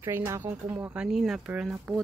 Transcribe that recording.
Try na akong kumuha kanina pero naputol.